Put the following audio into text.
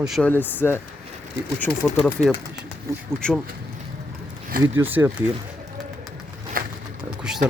Şöyle size bir uçum fotoğrafı uçum videosu yapayım. Kuşlar.